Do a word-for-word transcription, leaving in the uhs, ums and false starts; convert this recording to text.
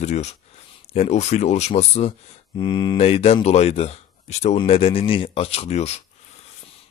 Yani o fiil oluşması neyden dolayıydı? İşte o nedenini açıklıyor.